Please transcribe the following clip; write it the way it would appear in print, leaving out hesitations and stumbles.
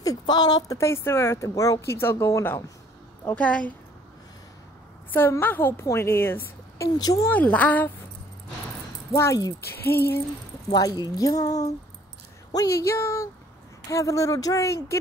Could fall off the face of the earth, the world keeps on going on. Okay? So my whole point is, enjoy life while you can, while you're young. When you're young, have a little drink, get